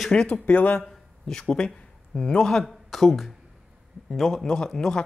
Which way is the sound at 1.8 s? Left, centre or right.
Left.